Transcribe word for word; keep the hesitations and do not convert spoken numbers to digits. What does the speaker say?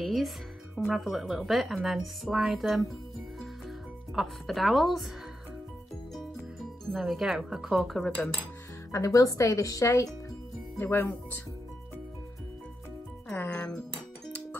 These, unravel it a little bit and then slide them off the dowels. And there we go, a corker ribbon. And they will stay this shape, they won't um,